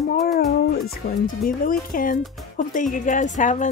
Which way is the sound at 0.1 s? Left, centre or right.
Left.